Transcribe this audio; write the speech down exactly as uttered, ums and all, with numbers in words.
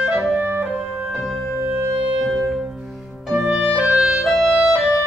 (no speech)